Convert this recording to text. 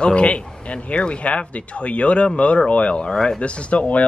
Okay, and here we have the Toyota motor oil. All right, this is the oil.